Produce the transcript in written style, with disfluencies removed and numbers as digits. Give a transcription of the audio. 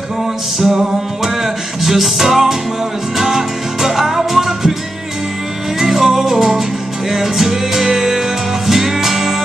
Going somewhere, just somewhere is not where I wanna be. Oh, and if you